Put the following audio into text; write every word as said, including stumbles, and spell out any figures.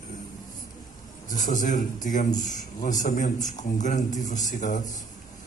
De fazer, digamos, lançamentos com grande diversidade.